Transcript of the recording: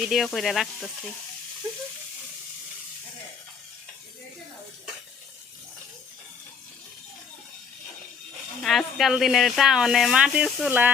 Video করে রাখতেছি। আজকাল দিনের টাউনে মাটির চুলা।